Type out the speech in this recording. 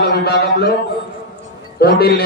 విభాగంలో పోటీలు.